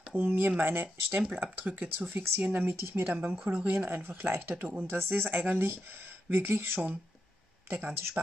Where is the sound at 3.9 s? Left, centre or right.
Right.